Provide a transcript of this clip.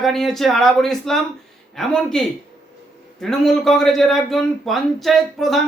নিয়েছে আরাবুল ইসলাম। এমনকি তৃণমূল কংগ্রেসের একজন পঞ্চায়েত প্রধান।